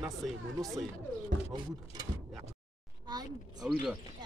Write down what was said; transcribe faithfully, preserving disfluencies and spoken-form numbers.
Same, wena o same. Wa nkutlwa? Awuilwa.